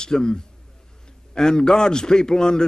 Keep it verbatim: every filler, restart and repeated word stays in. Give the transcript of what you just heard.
And God's people understand.